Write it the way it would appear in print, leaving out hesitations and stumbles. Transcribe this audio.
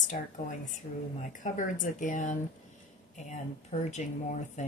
Start going through my cupboards again and purging more things.